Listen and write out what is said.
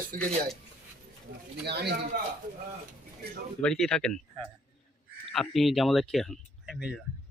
বাড়িতেই থাকেন? হ্যাঁ। আপনি জামালের কে হন? আমি।